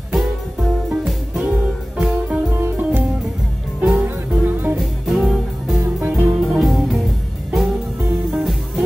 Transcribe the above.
(no speech)